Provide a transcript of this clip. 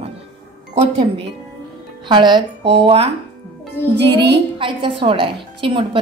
कोथिंबीर, हळद, ओवा, जिरी, खायचा सोडा आहे चिमूटभर.